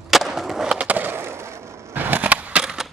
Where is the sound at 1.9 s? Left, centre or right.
Right.